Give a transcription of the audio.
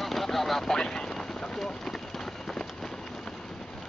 Bernard pour les filles. D'accord.